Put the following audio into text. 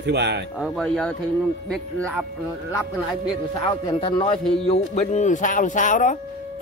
Thứ ba rồi. Bây giờ thì biết lắp cái này biết làm sao thì người ta nói thì dù binh sao sao đó.